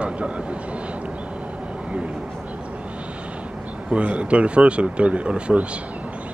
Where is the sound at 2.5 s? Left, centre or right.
Right.